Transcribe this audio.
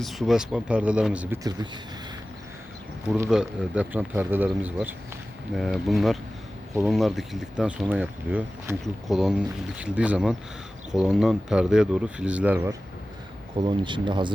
Biz su basma perdelerimizi bitirdik. Burada da deprem perdelerimiz var. Bunlar kolonlar dikildikten sonra yapılıyor. Çünkü kolon dikildiği zaman kolondan perdeye doğru filizler var. Kolonun içinde hazır.